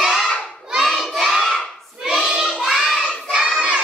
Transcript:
Winter, spring and summer.